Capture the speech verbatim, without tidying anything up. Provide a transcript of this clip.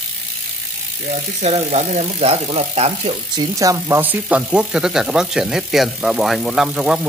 Thì, uh, chiếc xe đang được bán cho em mức giá chỉ có là tám triệu chín trăm, bao ship toàn quốc cho tất cả các bác chuyển hết tiền và bảo hành một năm cho các bác.